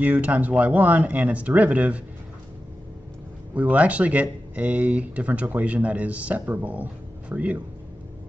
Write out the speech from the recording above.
U times y1 and its derivative, we will actually get a differential equation that is separable for u.